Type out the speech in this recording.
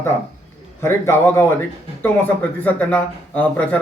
आता हरेक गावागावात एक उत्तम असा प्रतिसाद त्यांना प्रचार.